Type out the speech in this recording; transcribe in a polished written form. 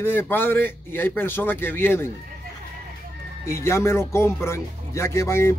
De padre, y hay personas que vienen y ya me lo compran, ya que van.